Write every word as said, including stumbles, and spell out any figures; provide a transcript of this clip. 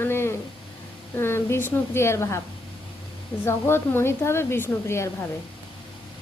মানে বিষ্ণুপ্রিয়ার ভাব, জগৎ মোহিত হবে বিষ্ণুপ্রিয়ার ভাবে।